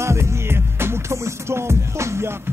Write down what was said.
Out of here, and we're coming strong for ya.